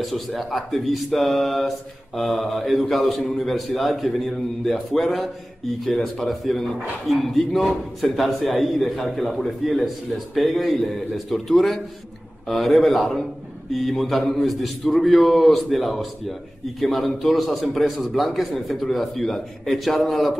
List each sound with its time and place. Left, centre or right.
0.0 s a man's voice: centre